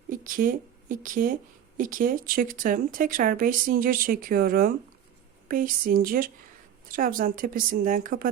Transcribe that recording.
2 2 2 çıktım. Tekrar 5 zincir çekiyorum. 5 zincir trabzan tepesinden kapat.